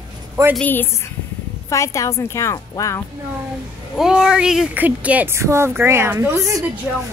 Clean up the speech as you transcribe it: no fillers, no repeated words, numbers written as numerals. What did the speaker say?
Or these. 5,000 count. Wow. No. Or you could get 12 grams. Yeah, those are the gel.